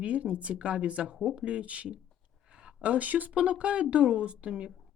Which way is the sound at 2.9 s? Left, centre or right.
Right.